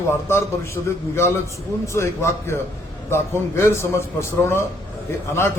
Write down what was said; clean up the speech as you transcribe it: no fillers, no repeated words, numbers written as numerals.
वार्ताहर परिषदेत निघालं चुकूनचं एक वाक्य दाखवून गैरसमज पसरवणं हे अनाठ.